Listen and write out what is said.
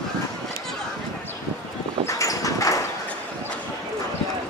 (no speech)